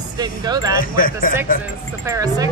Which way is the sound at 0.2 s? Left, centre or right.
Centre.